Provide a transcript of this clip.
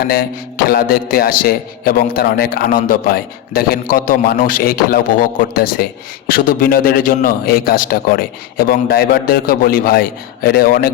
এখানে খেলা দেখতে আসে এবং তারা অনেক আনন্দ পায়। দেখেন কত মানুষ এই খেলা উপভোগ করতেছে, শুধু বিনোদনের জন্য এই কাজটা করে। এবং ড্রাইভারদেরকে বলি ভাই, এটা অনেক।